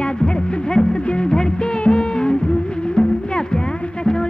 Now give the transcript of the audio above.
धड़क धड़क दिल धड़के, क्या प्यार का।